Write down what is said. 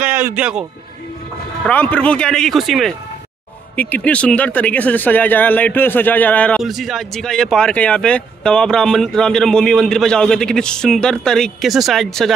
गया अयोध्या को राम प्रभु के आने की खुशी में। ये कितनी सुंदर तरीके से सजाया जा रहा है, लाइटों से सजाया जा रहा है। तुलसीदास जी का ये पार्क है यहाँ पे। जब आप राम जन्मभूमि मंदिर पर जाओगे तो कितनी सुंदर तरीके से सजाया।